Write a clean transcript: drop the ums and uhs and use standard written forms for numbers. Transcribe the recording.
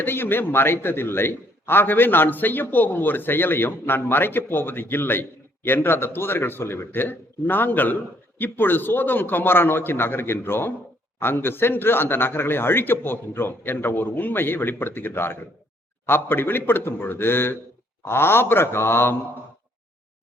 எதையுமே மறைத்ததில்லை. ஆகவே நான் செய்ய போகும் ஒரு செயலையும் நான் மறைக்கப் போவது இல்லை என்று அந்த தூதர்கள் சொல்லிவிட்டு, நாங்கள் இப்பொழுது சோதோம் கொமோரா நோக்கி நகர்கின்றோம், அங்கு சென்று அந்த நகர்களை அழிக்கப் போகின்றோம் என்ற ஒரு உண்மையை வெளிப்படுத்துகின்றார்கள். அப்படி வெளிப்படுத்தும் பொழுது ஆபிரகாம்